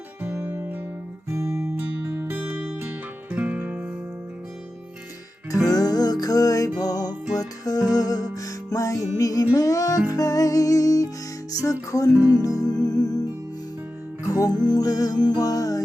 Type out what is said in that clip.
เธอเคยบอกว่าเธอไม่มีแม้ใคร สักคนหนึ่ง คงลืมว่า